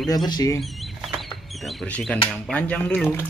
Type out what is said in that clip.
Udah bersih. Kita bersihkan yang panjang dulu.